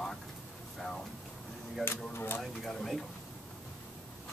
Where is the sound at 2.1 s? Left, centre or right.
Left.